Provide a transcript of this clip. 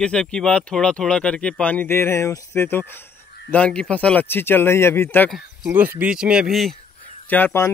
से अब की बात थोड़ा थोड़ा करके पानी दे रहे हैं, उससे तो धान की फसल अच्छी चल रही है अभी तक। उस बीच में अभी 4-5।